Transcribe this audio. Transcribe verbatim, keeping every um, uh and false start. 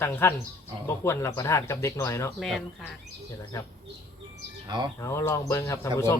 ตั้งครรภ์ อ๋อ บ่ควรรับประทานกับเด็กน้อยเนาะ แมนค่ะ นี่แหละครับ เอา เอาลองเบิ่งครับท่านผู้ชม